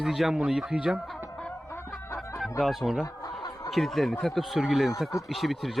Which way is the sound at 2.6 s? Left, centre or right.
Centre.